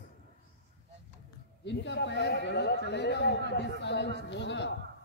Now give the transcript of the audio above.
जिनका पैर गलत चलेगा उनका डिसबैलेंस होगा।